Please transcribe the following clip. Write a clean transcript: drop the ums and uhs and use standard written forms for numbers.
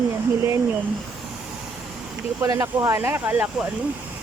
Millennium. Hindi ko pala nakuha na. Akala ko ano.